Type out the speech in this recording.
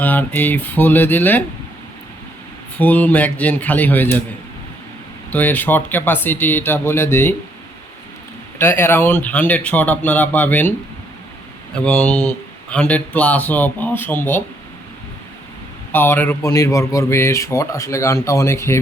আর এই ফুলে দিলে ফুল ম্যাগজিন খালি হয়ে যাবে। তো এর শর্ট ক্যাপাসিটিটা বলে দিই, এটা অ্যারাউন্ড 100 শট আপনারা পাবেন এবং 100 প্লাসও পাওয়া সম্ভব, পাওয়ারের উপর নির্ভর করবে এর শট। আসলে গানটা অনেক হেভি।